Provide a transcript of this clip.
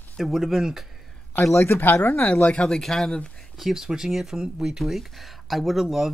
It would have been... I like the pattern. I like how they kind of keep switching it from week to week. I would have loved